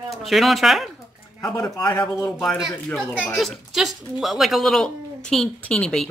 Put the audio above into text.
Sure you don't want to try it? How about if I have a little bite of it, you have a little bite of it? Just like a little teeny bite.